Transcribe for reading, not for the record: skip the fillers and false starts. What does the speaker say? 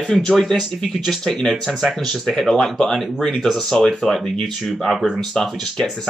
If you enjoyed this, if you could just take, 10 seconds just to hit the like button, it really does a solid for like the YouTube algorithm stuff. It just gets this